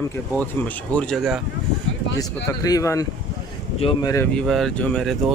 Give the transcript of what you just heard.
के बहुत ही मशहूर जगह, जिसको तकरीबन जो मेरे व्यूअर, जो मेरे दोस्त।